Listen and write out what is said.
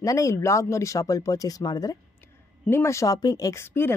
ನನ್ನ ಈ ವ್ಲಾಗ್ ನೋಡಿ ಶಾಪಲ್ಲಿ ಪರ್ಚೇಸ್ ಮಾಡಿದ್ರೆ ನಿಮ್ಮ ಶಾಪಿಂಗ್ ಎಕ್ಸ್ಪೀರಿಯನ್ಸ್.